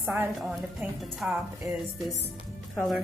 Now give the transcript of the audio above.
Decided on to paint the top is this color.